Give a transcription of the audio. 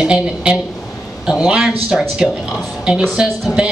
And alarm starts going off. And he says to Ben,